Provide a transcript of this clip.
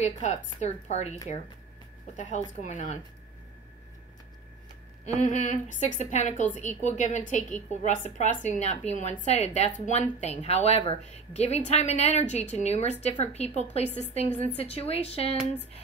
Of Cups, third party here. What the hell's going on? Six of Pentacles, equal give and take, equal reciprocity, not being one-sided. That's one thing. However, giving time and energy to numerous different people, places, things, and situations.